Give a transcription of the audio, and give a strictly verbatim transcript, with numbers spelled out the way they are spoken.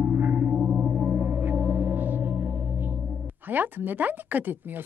Hayatım, neden dikkat etmiyorsun?